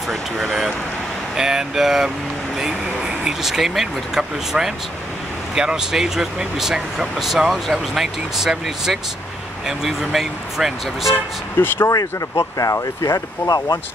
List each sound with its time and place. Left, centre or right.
0.1 s speech: centre
11.5 s speech: left
11.9 s speech: left